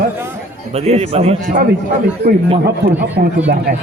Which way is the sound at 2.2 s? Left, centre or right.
Right.